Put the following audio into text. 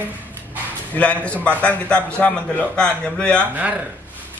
Di lain kesempatan kita bisa mendelokkan ya, Bro ya. Benar.